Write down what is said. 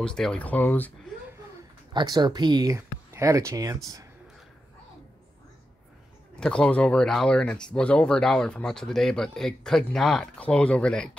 Daily close. XRP had a chance to close over a dollar, and it was over a dollar for much of the day, but it could not close over that